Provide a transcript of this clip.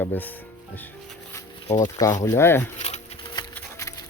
Без поводка гуляє.